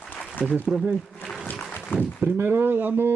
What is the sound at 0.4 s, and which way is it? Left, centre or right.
Speech, left.